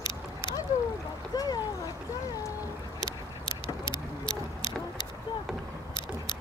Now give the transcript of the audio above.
아이고, 맞아요, 맞아요. 맞아.